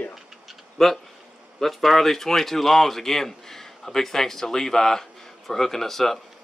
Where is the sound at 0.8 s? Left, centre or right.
Centre.